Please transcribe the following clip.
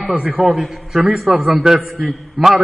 Zychowicz, Przemysław Zandecki, Marek.